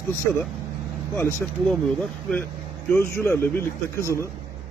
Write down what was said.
Araştırsa da maalesef bulamıyorlar ve gözcülerle birlikte kızını